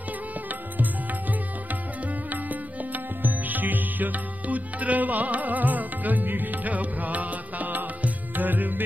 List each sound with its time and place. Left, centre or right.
2.9 s music: right